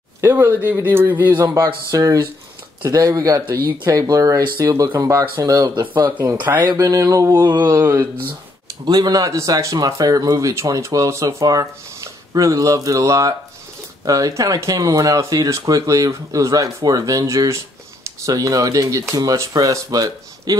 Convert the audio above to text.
Hillbilly DVD Reviews Unboxing Series. Today we got the UK Blu-ray Steelbook unboxing of the fucking Cabin in the Woods. Believe it or not, this is actually my favorite movie of 2012 so far. Really loved it a lot. It kind of came and went out of theaters quickly. It was right before Avengers, so you know it didn't get too much press, but even